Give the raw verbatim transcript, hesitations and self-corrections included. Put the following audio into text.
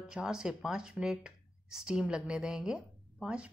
चार से पाँच मिनट स्टीम लगने देंगे। पाँच।